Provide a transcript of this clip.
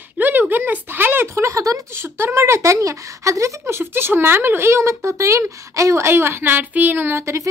لولي وجنة استحالة يدخلوا حضانة الشطار مرة تانية. حضرتك ما شفتيش هم عملوا إيه يوم التطعيم؟ أيوه إحنا عارفين ومعترفين.